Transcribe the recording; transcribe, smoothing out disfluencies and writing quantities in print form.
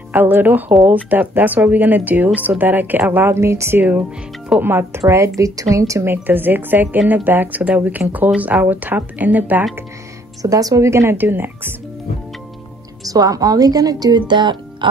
A little holes, that's what we're gonna do so that I can allow me to put my thread between to make the zigzag in the back so that we can close our top in the back. So that's what we're gonna do next. So I'm only gonna do that.